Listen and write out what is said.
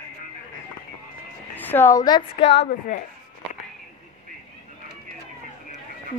So let's get on with it.